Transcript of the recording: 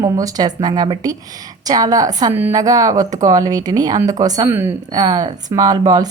మోమోస్ చేస్తున్నాం కాబట్టి చాలా సన్నగా ఒత్తుకోవాలి వీటిని. అందుకోసం స్మాల్ బాల్స్.